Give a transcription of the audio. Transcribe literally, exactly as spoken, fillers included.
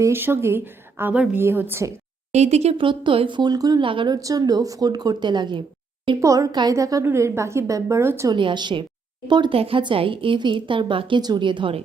মেয়ের সঙ্গেই আমার বিয়ে হচ্ছে। এইদিকে প্রত্যয় ফুলগুলো লাগানোর জন্য ফোন করতে লাগে। এরপর কায়দা কানুনের বাকি মেম্বারও চলে আসে। এরপর দেখা যায় এভি তার মাকে জড়িয়ে ধরে।